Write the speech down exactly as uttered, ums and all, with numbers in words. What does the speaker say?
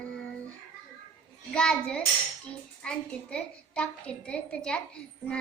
गाजर ती आणते तर टाकते तर त्याच्यात.